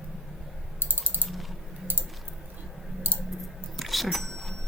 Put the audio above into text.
Все.